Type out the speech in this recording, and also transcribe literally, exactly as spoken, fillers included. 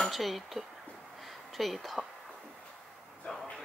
这一对，这一套。